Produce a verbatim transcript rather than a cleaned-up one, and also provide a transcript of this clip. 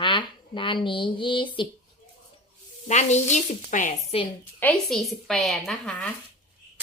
ด้านนี้ยี่สิบ ด้านนี้ยี่สิบแปดเซนเอ้ยสี่สิบแปดนะคะ